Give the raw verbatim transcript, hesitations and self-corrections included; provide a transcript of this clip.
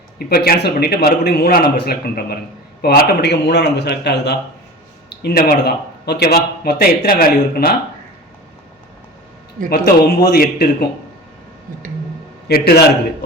இப்போ கேன்சல் பண்ணிவிட்டு மறுபடியும் மூணாம் நம்பர் செலக்ட் பண்ணுறேன் பாருங்க. இப்போ ஆட்டோமேட்டிக்காக மூணாம் நம்பர் செலக்ட் ஆகுதா? இந்த மாதிரி தான். ஓகேவா? மொத்தம் எத்தனை வேல்யூ இருக்குன்னா மொத்தம் ஒம்பது எட்டு இருக்கும். எட்டு. எட்டு தான் இருக்குது.